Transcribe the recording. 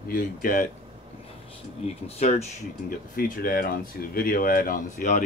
You can search, you can get the featured add-ons, see the video add-ons, the audio.